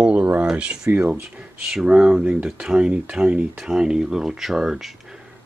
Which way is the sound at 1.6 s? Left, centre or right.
Centre.